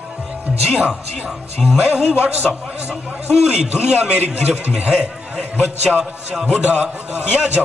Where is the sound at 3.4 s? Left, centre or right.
Centre.